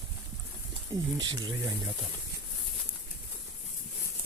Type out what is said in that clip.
І інші вже ягнята.